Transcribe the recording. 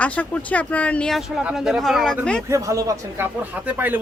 আশা করছি আপনারা নিয়ে আসলে আপনাদের ভালো লাগবে। মুখে ভালো পাচ্ছেন, কাপড় হাতে পাইলে।